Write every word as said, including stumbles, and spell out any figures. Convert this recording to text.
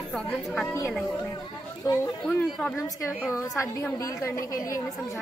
Problems आती है life में, तो उन प्रॉब्लम्स के साथ भी हम डील करने के लिए इन्हें समझा।